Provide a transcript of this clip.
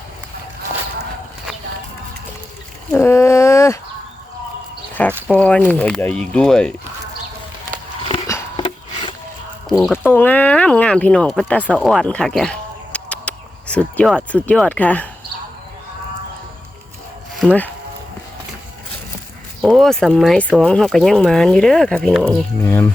เออ คักบ่นี่ ตัวใหญ่อีกด้วย กุ้งก็โตงามงามพี่น้อง เป็นตาสะออนค่ะแก สุดยอด สุดยอดค่ะ มา โอ้ สมัยสองเฮาก็ยังหมานอยู่เด้อค่ะพี่น้องนี่ แม่น